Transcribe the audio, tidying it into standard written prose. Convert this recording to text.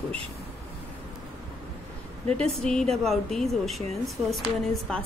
Ocean. Let us read about these oceans. First one is